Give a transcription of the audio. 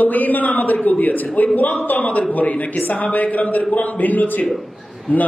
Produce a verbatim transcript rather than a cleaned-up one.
ওই ঈমান আমাদেরকেও দিয়েছেন। ওই কোরআন তো আমাদের ঘরেই, নাকি সাহাবা একরামদের কোরআন ভিন্ন ছিল না?